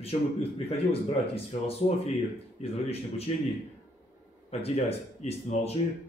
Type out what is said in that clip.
Причем их приходилось брать из философии, из различных учений, отделять истину от лжи.